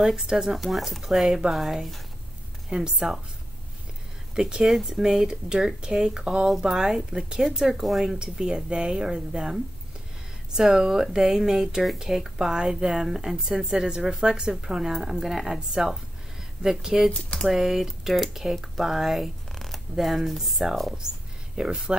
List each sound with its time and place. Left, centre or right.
0.0 s speech: centre
0.6 s speech: centre
4.4 s speech: centre
4.6 s speech: centre
21.5 s speech: centre